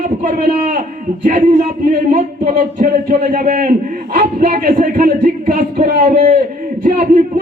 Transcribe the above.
করবে না। যেদিন আপনি এই মর্ত্যলোক ছেড়ে চলে যাবেন, আপনাকে সেখানে জিজ্ঞাসা করা হবে যে আপনি।